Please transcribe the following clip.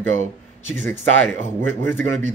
Go, she gets excited. Oh, where's it going to be?